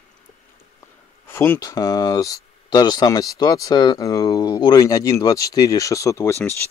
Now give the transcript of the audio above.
Фунт, та же самая ситуация, уровень 1.24 684.